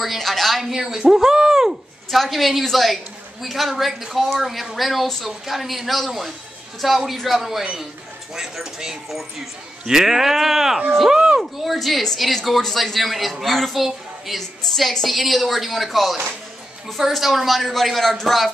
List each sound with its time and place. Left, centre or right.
0.0 s speech: centre
0.7 s speech: centre
2.0 s speech: centre
9.8 s speech: centre
11.1 s a sound: right
11.6 s speech: centre